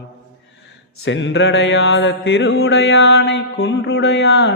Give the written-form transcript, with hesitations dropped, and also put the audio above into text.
சென்றடையாத திருவுடையானை குன்றுடையான்.